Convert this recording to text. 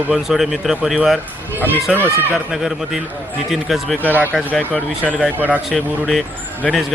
बनसोडे मित्र परिवार, आम्ही सर्व सिद्धार्थनगरमधील नितीन कसबेकर, आकाश गायकवाड, विशाल गायकवाड, अक्षय बोरुडे, गणेश.